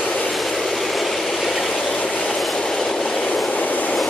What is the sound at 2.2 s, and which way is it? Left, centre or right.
Train, centre.